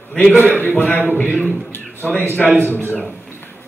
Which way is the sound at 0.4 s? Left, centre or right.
Left.